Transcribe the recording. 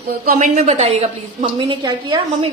Comment में बताइएगा please, mummy ने क्या किया। मम्मी।